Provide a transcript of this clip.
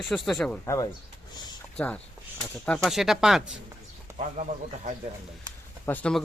সুস্থ সবল। হ্যাঁ ভাই। 4। আচ্ছা, তার পাশে এটা 5। 5 নাম্বার গোটা হাইট দেখেন ভাই। 5 নম্বর।